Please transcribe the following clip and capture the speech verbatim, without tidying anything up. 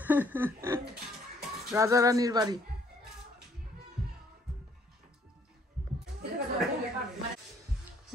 রাজা রানীর বাড়ি।